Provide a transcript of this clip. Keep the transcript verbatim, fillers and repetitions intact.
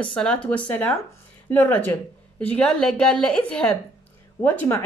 الصلاة والسلام للرجل، إيش قال له؟ قال له اذهب واجمع.